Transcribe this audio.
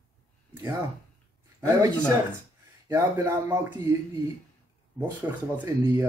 Ja. Nee, wat je zegt. Ja, banaan, maar ook die bosvruchten wat in die...